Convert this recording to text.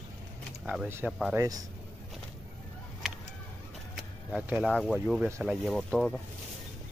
A ver si aparece. Ya que el agua, lluvia se la llevó todo.